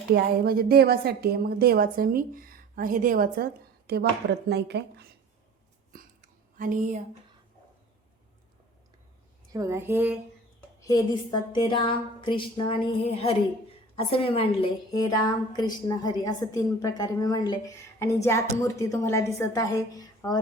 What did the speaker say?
आहे, म्हणजे देवासाठी आहे. मग देवाचं मी हे देवाचं ते वापरत नाही काय. आणि हे बघा, हे हे दिसतात ते राम कृष्ण आणि हे हरी असं मी मांडले. हे राम कृष्ण हरी असं तीन प्रकारे मी मांडले. आणि ज्यात मूर्ती तुम्हाला दिसत आहे.